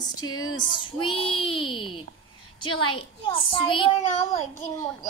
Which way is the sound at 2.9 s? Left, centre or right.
Centre.